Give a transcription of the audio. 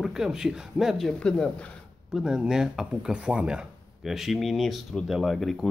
Urcăm și mergem până ne apucă foamea. Că și ministrul de la agricultură.